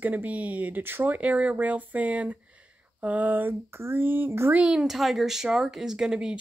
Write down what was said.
Gonna be Detroit area railfan. Green Tiger Shark is gonna be